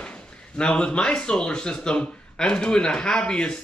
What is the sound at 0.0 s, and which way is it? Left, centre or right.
A man's voice, left.